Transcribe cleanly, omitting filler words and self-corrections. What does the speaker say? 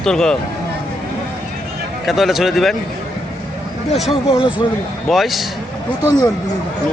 তোর কত হলে ছড়ে দিবেন? 150 উপর হলে ছড়ে দেবো। বয়স? নতুন।